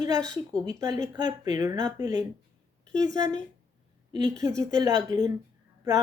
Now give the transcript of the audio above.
রাশি কবিতা লেখার প্রেরণা পেলেন কে জানে, লিখে যেতে লাগলেন।